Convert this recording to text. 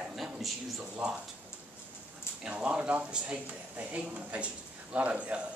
That one is used a lot. And a lot of doctors hate that. They hate when patients, a lot of